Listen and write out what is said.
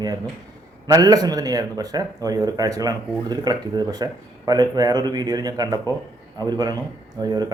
നല്ല സിനിമ തന്നെയായിരുന്നു. പക്ഷേ വഴിയോര കാഴ്ചകളാണ് കൂടുതൽ കളക്ട് ചെയ്തത്. പക്ഷേ വേറൊരു വീഡിയോയിൽ ഞാൻ കണ്ടപ്പോൾ അവർ പറയണു വഴിയോര.